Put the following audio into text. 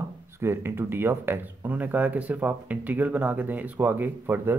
Square into d of x। उन्होंने कहा है कि सिर्फ आप इंटीग्रल बना के दें, इसको आगे फर्दर।